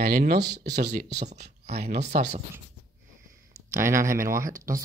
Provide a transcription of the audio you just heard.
يعني النص يصير 0. هاي النص صار 0. هاي هنا همين 1 نص.